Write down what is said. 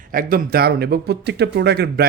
একদম দারুণ। এবং প্রত্যেকটা প্রোডাক্টের।